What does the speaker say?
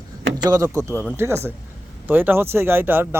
যোগাযোগ করতে পারবেন, ঠিক আছে? তো এটা হচ্ছে এই গাড়িটার।